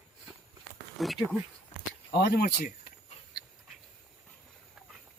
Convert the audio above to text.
ওদিকে খুব আওয়াজ মারছে।